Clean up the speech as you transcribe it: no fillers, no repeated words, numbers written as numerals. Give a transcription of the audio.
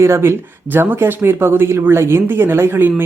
இரவில் ஜம்மு காஷ்மீர் பகுதியில் உள்ள இந்திய நிலைகளின்.